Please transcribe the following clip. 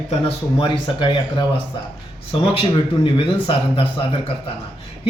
आयुक्तांना सोमवारी सकाळी 11 वाजता समक्ष भेटून निवेदन सादर करताना.